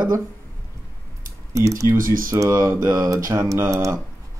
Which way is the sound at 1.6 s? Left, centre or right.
Right.